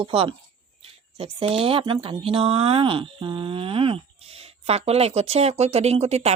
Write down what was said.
พร้อม แซ่บๆ นำกันพี่น้อง ฝากกดไลค์กดแชร์กดกระดิ่งกดติดตาม